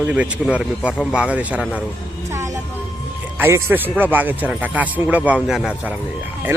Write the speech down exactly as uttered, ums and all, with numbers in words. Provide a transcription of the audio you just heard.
మంది మెచ్చుకున్నారు, మీ పర్ఫామ్ బాగా చేశారన్నారు. చాలా బాగుంది. I expression కూడా బాగా ఇచ్చారంట, కాస్ట్యూమ్ కూడా బాగుంది అన్నారు చాలా మంది. ఎలా?